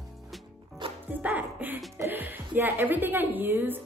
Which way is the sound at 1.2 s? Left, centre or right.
Right.